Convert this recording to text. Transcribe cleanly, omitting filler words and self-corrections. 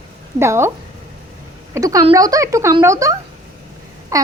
দাও একটু কামড়াও তো, একটু কামড়াও তো।